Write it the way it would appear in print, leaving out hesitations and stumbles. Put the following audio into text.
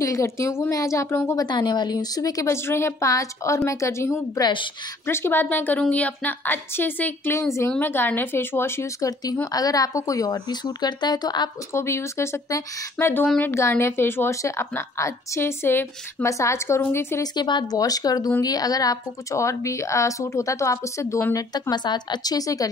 Deal करती हूँ वो मैं आज आप लोगों को बताने वाली हूँ। सुबह के बज रहे हैं 5 और मैं कर रही हूँ ब्रश। ब्रश के बाद मैं करूँगी अपना अच्छे से क्लींजिंग। मैं Garnier face wash use करती हूँ। अगर आपको कोई और भी सूट करता है तो आप उसको भी यूज़ कर सकते हैं। मैं 2 minute Garnier face wash से अपना अच्छे से मसाज करूँगी, फिर इसके बाद वॉश कर दूँगी। अगर आपको कुछ और भी सूट होता है तो आप उससे 2 मिनट तक मसाज अच्छे से करिए।